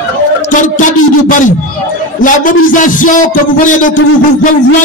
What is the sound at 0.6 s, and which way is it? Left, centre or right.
A man's voice, left.